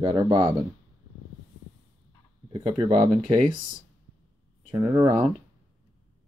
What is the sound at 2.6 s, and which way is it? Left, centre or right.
Speech, centre.